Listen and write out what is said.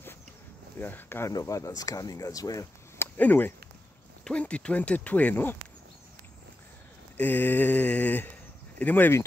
Yeah, kind of others coming as well. Anyway, 2022 eno erimu ebintu.